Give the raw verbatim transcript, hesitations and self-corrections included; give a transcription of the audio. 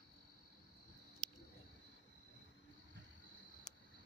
(no speech)